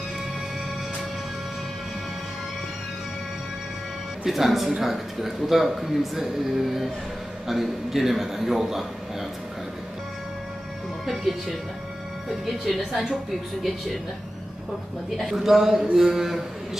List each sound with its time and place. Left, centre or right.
4.3 s a man's voice: centre
11.1 s a man's voice: centre
15.1 s a man's voice: centre